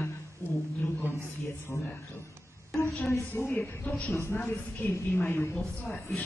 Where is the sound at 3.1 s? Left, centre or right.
Left.